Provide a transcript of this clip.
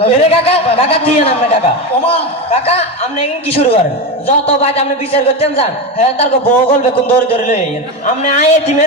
এরে কাকা, কাকা দিয়ে না আপনি কাকা। ওমা। কাকা, আপনি এখন কি শুরু করেন? যত বাইত আপনি বিচার করতেন যান, হ্যাঁ তার বউ গলবে কোন দৌড়ে দৌড়ে লই আপনি আয় এতিমের।